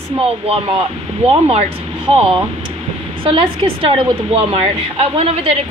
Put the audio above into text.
Small Walmart haul. So let's get started with the Walmart. I went over there to